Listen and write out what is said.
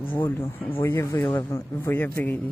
Волю,